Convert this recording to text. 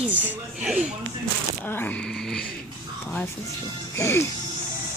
Pause.